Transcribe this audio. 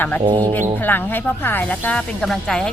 ามัคคีเป็นพลังให้พ่อพายแล้วก็เป็นกำลังใจให้